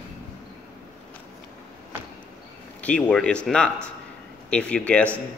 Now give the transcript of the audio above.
Keyword is not. If you guess